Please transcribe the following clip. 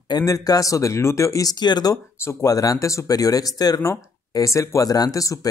En el caso del glúteo izquierdo, su cuadrante superior externo es el cuadrante superior.